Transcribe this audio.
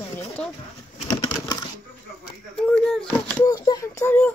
Movimiento. Se asusta, en serio.